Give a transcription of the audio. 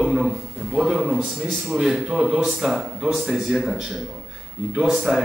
U bodovnom smislu je to dosta, dosta izjednačeno i dosta.